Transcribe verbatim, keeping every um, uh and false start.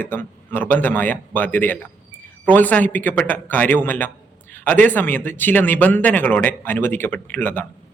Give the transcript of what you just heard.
നിർബന്ധമായ ബാധ്യതയല്ല, പ്രോത്സാഹിപ്പിക്കപ്പെട്ട കാര്യവുമല്ല. അതേസമയത്ത് ചില നിബന്ധനകളോടെ അനുവദിക്കപ്പെട്ടിട്ടുള്ളതാണ്.